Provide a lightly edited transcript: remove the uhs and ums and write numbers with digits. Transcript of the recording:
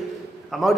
Amau.